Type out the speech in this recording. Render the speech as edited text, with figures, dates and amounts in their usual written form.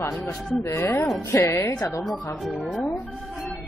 아닌가 싶은데. 오케이. 자, 넘어가고.